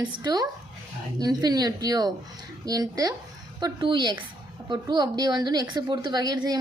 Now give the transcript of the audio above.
To infinity into இப்போ 2x. அப்போ 2 அப்படியே வந்துடும். எக்ஸை பொறுத்து வகையீடு செய்யும்.